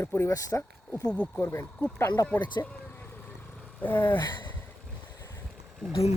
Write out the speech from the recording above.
পরিবেশটা উপভোগ করবেন। খুব ঠান্ডা পড়েছে।